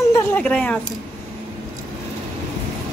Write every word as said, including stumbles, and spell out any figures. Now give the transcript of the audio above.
सुंदर लग रहा है यहाँ से।